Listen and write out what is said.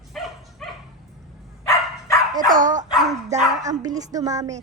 Ito, ang bilis dumami.